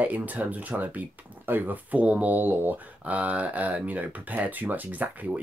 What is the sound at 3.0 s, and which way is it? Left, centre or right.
Speech, right.